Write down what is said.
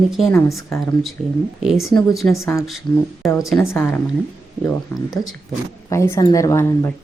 నమస్కారం చేయము. యేసును గూర్చిన సాక్ష్యము ప్రవచన సారమని యోహానుతో చెప్పెను. పై సందర్భాలను బట్టి.